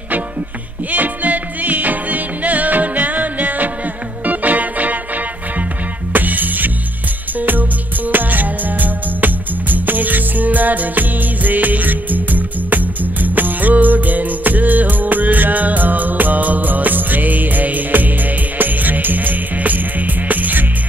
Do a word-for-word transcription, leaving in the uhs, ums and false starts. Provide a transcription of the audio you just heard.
It's not easy, no, no, no, no. Looking my love, it's not easy. More than too long stay.